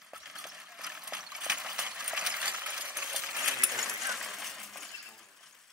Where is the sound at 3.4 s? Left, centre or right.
Centre.